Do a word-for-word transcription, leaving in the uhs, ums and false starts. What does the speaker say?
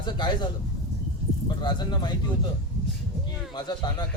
माझं काय झालं? पण राजांना माहिती होतं की माझा ताना.